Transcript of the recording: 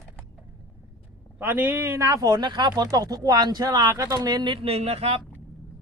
ตอนนี้หน้าฝนนะครับ ฝนตกทุกวันเชื้อราก็ต้องเน้นนิดนึงนะครับ